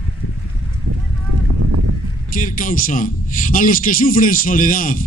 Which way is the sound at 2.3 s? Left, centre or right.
Left.